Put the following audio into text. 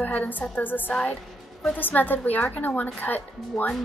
Go ahead and set those aside. For this method, we are going to want to cut one